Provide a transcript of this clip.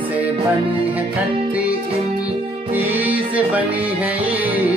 से बनी है खट्टी इमली, ई से बनी है।